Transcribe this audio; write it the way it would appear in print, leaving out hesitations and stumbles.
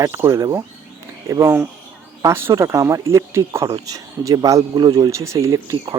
Add করে দেব এবং 500 টাকা আমার ইলেকট্রিক খরচ, যে বাল্বগুলো জ্বলছে সেই ইলেকট্রিক খরচ।